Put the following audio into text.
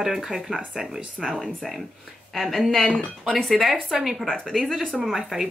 And coconut scent, which smell insane. And then honestly, they have so many products, but these are just some of my